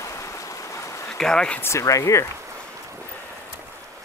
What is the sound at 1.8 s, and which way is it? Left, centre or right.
Speech, left.